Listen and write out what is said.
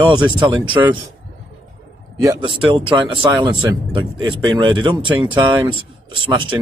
Knows he's telling truth, yet they're still trying to silence him. It's been raided umpteen times, they've smashed in.